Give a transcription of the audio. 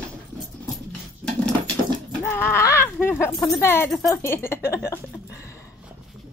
Ah, up on the bed.